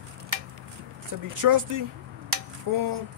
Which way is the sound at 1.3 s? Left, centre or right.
Right.